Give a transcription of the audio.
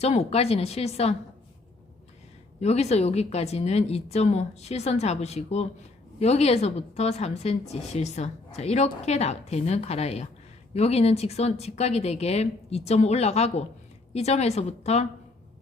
2.5까지는 실선, 여기서 여기까지는 2.5 실선 잡으시고 여기에서부터 3cm 실선. 자, 이렇게 되는 카라예요. 여기는 직선 직각이 되게 2.5 올라가고 이 점에서부터